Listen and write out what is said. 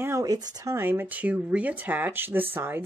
Now it's time to reattach the sides.